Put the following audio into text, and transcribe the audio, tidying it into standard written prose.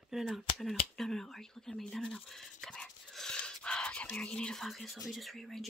No, no, no, no, no, no, no, no, no. Are you looking at me? No, no, no. Come here. Come here. You need to focus. Let me just rearrange.